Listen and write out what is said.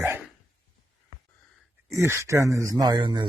І ще не знаю, не.